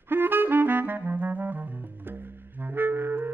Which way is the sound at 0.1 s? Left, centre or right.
Right.